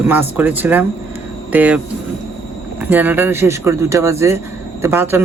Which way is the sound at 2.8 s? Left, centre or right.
Centre.